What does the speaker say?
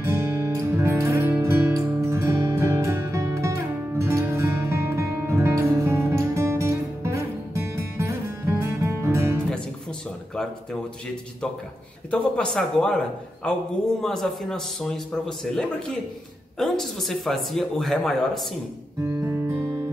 É assim que funciona. Claro que tem outro jeito de tocar. Então eu vou passar agora algumas afinações para você. Lembra que antes você fazia o Ré maior assim.